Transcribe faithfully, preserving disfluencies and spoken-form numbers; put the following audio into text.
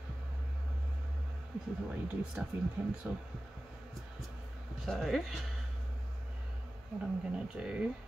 This is why you do stuff in pencil. So what I'm gonna do